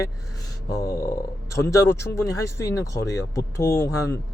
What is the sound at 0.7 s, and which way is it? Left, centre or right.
Speech, centre.